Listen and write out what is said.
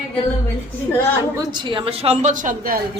আমি বুঝছি, আমার সম্পদ সব দেয়াল।